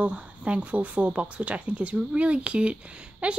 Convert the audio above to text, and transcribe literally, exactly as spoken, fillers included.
Thankful for box, which I think is really cute. It's